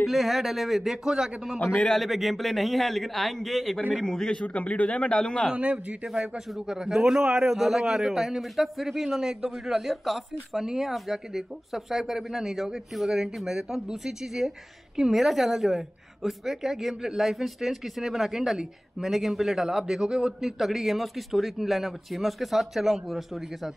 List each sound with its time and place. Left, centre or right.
0.0 s a woman's voice: centre
1.9 s a woman's voice: centre
5.5 s a man's voice: right; by 23.7 s centre